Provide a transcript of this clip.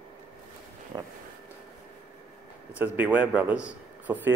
Right. It says, "Beware, brothers, for fear